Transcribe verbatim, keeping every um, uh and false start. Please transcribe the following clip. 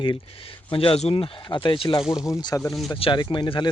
येईल. म्हणजे अजून आता याची लागवड होऊन साधारणतः चार एक महिने झाले.